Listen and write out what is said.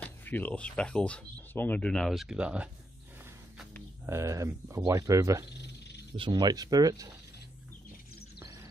A few little speckles. So what I'm going to do now is give that a wipe over with some white spirit.